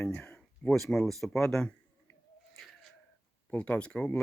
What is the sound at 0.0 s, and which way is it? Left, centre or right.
Speech, left.